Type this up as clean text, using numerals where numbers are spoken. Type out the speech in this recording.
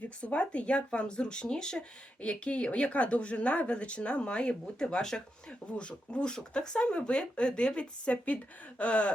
Фіксувати, як вам зручніше, яка довжина, величина має бути ваших вушок. Так само ви дивитеся під.